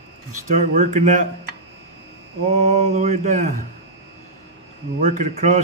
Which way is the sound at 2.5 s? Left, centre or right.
Right.